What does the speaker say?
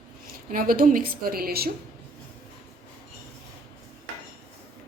અને બધું મિક્સ કરી લઈશું.